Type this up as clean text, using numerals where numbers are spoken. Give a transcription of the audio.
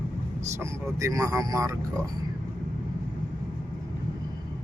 समृद्धी महामार्ग.